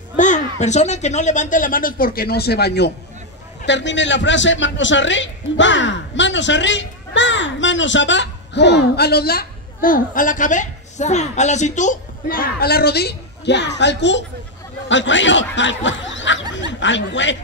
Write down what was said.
Va. Persona que no levante la mano es porque no se bañó. Termine la frase, manos arriba. Va. Manos arriba. Va. Manos abajo. A los la. A la cabeza. A la cintura. A la rodilla. Al cu. Al cuello. Al cuello. Al cuello.